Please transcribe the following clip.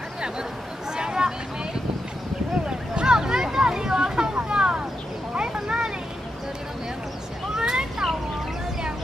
在这里我看到，还有那里。我们在找我们两个。